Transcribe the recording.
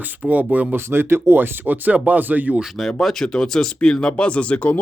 Спробуємо знайти. Ось, оце база Южна. Бачите, оце спільна база з економікою.